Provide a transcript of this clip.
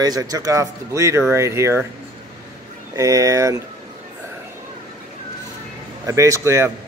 I took off the bleeder right here, and I basically have